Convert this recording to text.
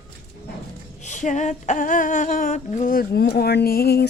Shout out! Good morning.